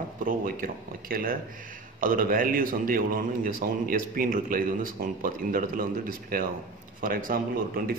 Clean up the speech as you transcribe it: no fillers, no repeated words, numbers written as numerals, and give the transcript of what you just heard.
Bro வைக்கிறோம். வைக்கல அதோட வேல்யூஸ் வந்து எவ்வளோன்னு இங்கே சவுண்ட் எஸ்பின்னு இருக்குல்ல, இது வந்து சவுண்ட் பாத் இந்த இடத்துல வந்து டிஸ்பிளே ஆகும். ஃபார் எக்ஸாம்பிள் ஒரு 25.